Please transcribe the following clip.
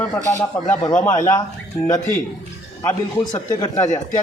પ્રકારના પગલાં ભરવામાં આવેલા નથી. આ બિલકુલ સત્ય ઘટના છે. અત્યારે.